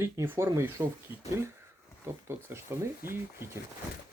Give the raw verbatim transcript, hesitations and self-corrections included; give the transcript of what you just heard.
Літньої форми йшов кітель, тобто це штани і кітель.